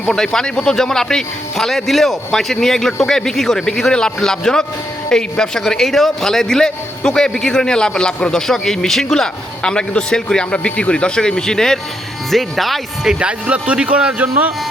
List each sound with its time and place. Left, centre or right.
0.1 s a man's voice: centre
13.1 s speech: centre